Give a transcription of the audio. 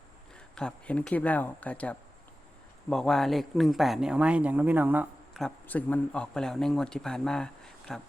ครับเห็นคลิปแล้วก็จะ บอกว่าเลข 18นี่เอามาให้อย่างน้องพี่น้องเนาะครับซึ่งมันออกไปแล้วในงวดที่ผ่านมาครับ